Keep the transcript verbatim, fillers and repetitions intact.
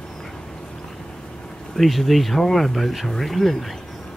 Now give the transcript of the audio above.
These are these hire boats, I reckon, aren't they?